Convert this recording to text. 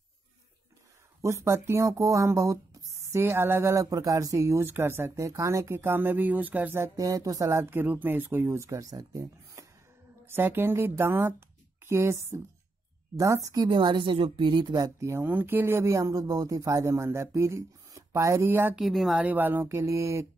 उस पत्तियों को हम बहुत से अलग अलग प्रकार से यूज कर सकते हैं। खाने के काम में भी यूज कर सकते हैं, तो सलाद के रूप में इसको यूज कर सकते हैं। सेकेंडली, दांत की बीमारी से जो पीड़ित व्यक्ति हैं उनके लिए भी अमरूद बहुत ही फायदेमंद है। पायरिया की बीमारी वालों के लिए।